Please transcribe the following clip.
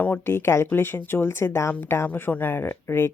মোটামুটি ক্যালকুলেশন চলছে, দাম টাম, সোনার রেট।